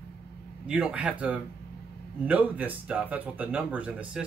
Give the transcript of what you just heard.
You don't have to know this stuff. That's what the numbers in the system.